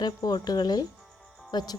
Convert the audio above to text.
പോട്ടുകളിൽ വച്ച്.